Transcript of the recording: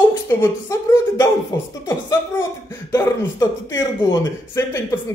Augstuma, tu saproti, Danfoss, tu to saproti, termostatu tirgoni, 17.